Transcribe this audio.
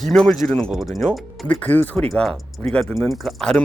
비명을 지르는 거거든요. 근데 그 소리가 우리가 듣는 그